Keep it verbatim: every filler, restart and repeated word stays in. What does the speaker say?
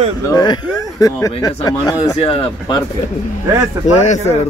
No, no, ven esa mano decía Parker. Ese Parker. Ese, ¿verdad?